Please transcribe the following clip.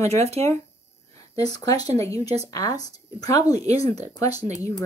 My drift here? This question that you just asked, it probably isn't the question that you